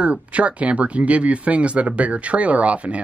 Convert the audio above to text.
Truck camper can give you things that a bigger trailer often has.